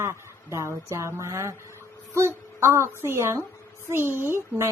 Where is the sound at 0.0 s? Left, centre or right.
Right.